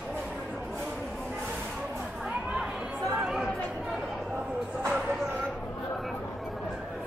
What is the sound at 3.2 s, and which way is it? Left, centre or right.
Chatter, centre.